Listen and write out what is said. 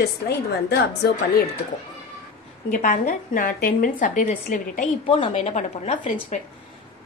இது வந்து அப்சர்வ் பண்ணி எடுத்துக்கும். இங்கே பாருங்கள், நான் 10 மினிட்ஸ் அப்படியே ரெஸ்ட்டில் விட்டுட்டேன். இப்போது நம்ம என்ன பண்ண போகிறோம்னா ஃப்ரெஞ்ச் ஃப்ரை.